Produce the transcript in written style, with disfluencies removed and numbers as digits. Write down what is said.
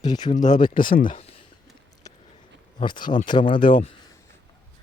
Bir iki gün daha beklesin de. Artık antrenmana devam.